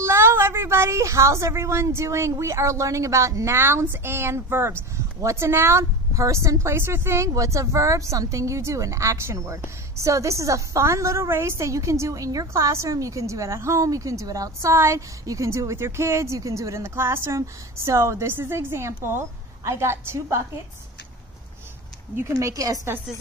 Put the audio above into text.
Hello, everybody. How's everyone doing? We are learning about nouns and verbs. What's a noun? Person, place, or thing. What's a verb? Something you do, an action word. So this is a fun little race that you can do in your classroom. You can do it at home. You can do it outside. You can do it with your kids. You can do it in the classroom. So this is an example. I got two buckets. You can make it as fast as